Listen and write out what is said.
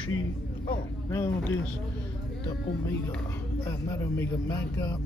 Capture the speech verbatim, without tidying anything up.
Oh, now this the Omega, uh, not Omega, Mega.